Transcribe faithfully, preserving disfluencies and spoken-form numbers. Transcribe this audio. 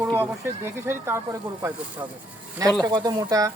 গরু অবশ্যই দেখে সারি তারপরে গরু ক্রয় করতে হবে। নেক্সটটা কত মোটা।